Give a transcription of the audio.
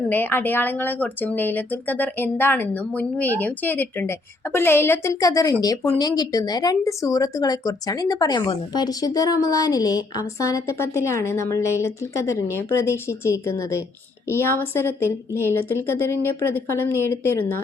അടയാളങ്ങളെക്കുറിച്ചും ലൈലത്തുൽ ഖദർ എന്താണെന്നും മുൻ വീഡിയോ ചെയ്തിട്ടുണ്ട്. അപ്പോൾ ലൈലത്തുൽ ഖദറിന്റെ പുണ്യം കിട്ടുന്ന രണ്ട് സൂറത്തുകളെ കുറിച്ചാണ് ഇന്ന് പറയാൻ പോകുന്നത്. പരിശുദ്ധ റമളാനിലെ അവസാനത്തെ പത്തിലാണ് നമ്മൾ ലൈലത്തുൽ ഖദറിനെ പ്രതീക്ഷിച്ചിരിക്കുന്നത്. ഈ അവസരത്തിൽ ലൈലത്തുൽ ഖദറിന്റെ പ്രതിഫലം നേടിത്തരുന്ന